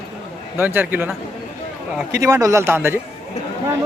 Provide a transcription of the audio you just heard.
2-4 kilo ना? किती भांडवल झालं होतं अंदाजे?